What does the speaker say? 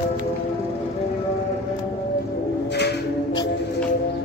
(no speech)